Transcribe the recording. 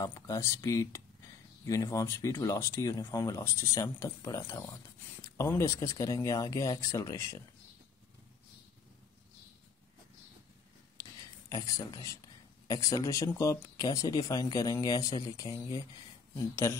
आपका speed, uniform speed, velocity, uniform velocity से हम तक पढ़ा था वहाँ तक। अब हम डिस्कस करेंगे आगे एक्सेलरेशन। एक्सेलरेशन को आप कैसे डिफाइन करेंगे? ऐसे लिखेंगे, द